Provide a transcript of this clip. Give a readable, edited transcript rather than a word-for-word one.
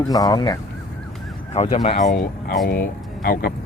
กน้องเนี่ย เขาจะมาเอากระ